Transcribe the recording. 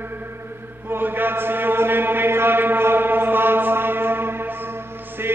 Purgationem peccatorum facies.